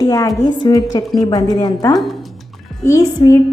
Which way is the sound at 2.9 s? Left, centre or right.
Centre.